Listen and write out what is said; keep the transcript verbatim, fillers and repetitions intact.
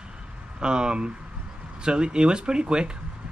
Um, so it was pretty quick.